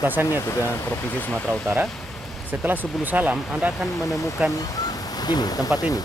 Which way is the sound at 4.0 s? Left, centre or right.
Left.